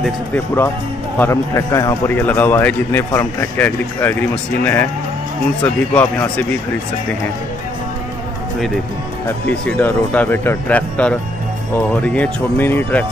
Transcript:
देख सकते हैं पूरा फार्म ट्रैक का यहाँ पर ये लगा हुआ है। जितने फार्म ट्रैक के एग्री मशीन है उन सभी को आप यहाँ से भी खरीद सकते हैं। तो ये देखिए happy seeder, rotavator, tractor और ये मिनी।